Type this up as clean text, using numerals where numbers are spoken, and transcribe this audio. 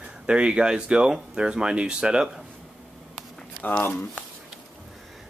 There you guys go. There's my new setup.